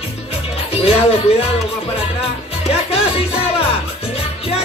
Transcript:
Cuidado, cuidado, más para atrás. Ya casi se va. Ya.